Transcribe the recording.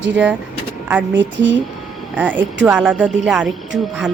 জিরা আর মেথি একটু আলাদা দিলে আরেকটু ভালো।